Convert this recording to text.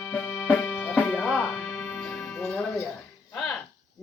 பாத்தியா உன் நிலைமைய?